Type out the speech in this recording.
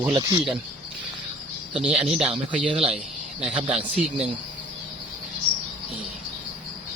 คนละที่กัน ตอนนี้อันนี้ด่างไม่ค่อยเยอะเท่าไหร่นะครับ ด่างซีกหนึ่ง นี่